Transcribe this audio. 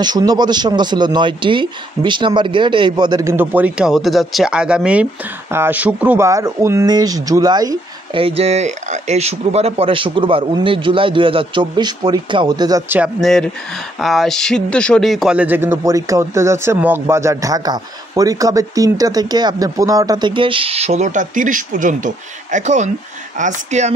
শূন্য পদের সংখ্যা ছিল 9টি, 20 নম্বর গ্রেড। এই পদের কিন্তু পরীক্ষা হতে যাচ্ছে আগামী শুক্রবার 19 জুলাই। এই যে এই শুক্রবারে পরের শুক্রবার 19 জুলাই 2024 পরীক্ষা হতে যাচ্ছে আপনার সিদ্ধেশ্বরী কলেজে কিন্তু পরীক্ষা হতে যাচ্ছে, মগবাজার, ঢাকা। পরীক্ষা হবে 3টা থেকে আপনার 15টা থেকে 16টা 30 পর্যন্ত। এখন আজকে আমি